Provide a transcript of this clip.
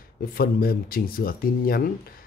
Phần mềm chỉnh sửa tin nhắn.